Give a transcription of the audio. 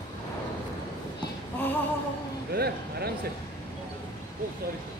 Brother आराम से। Oh sorry.